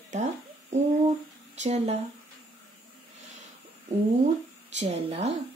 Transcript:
ऊँट चला, ऊँट चला।